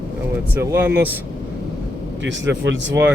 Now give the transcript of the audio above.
Але це Ланос після Volkswagen.